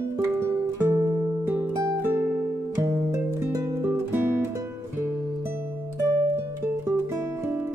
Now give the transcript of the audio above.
(no speech)